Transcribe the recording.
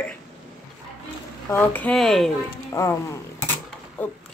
Okay.